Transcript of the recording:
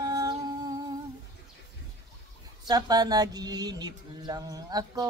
Sa panaginip lang ako.